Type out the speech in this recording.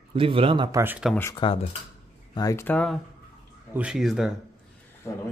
Livrando a parte que tá machucada. Aí que tá o X da...